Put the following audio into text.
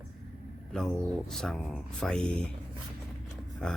เราสั่งไฟ